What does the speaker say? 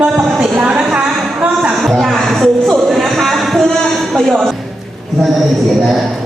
โดยปกติแล้วนะคะ นอกจากอย่างสูงสุดนะคะ เพื่อประโยชน์ ที่ท่านได้ยินเสียงนะ